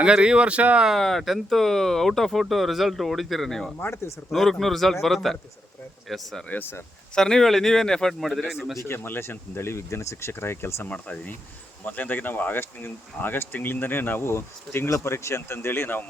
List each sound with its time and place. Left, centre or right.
0.0 s speech: centre
0.9 s speech: centre
3.8 s speech: left
4.3 s speech: centre
6.5 s speech: left
7.2 s speech: centre
8.8 s speech: left
10.8 s speech: left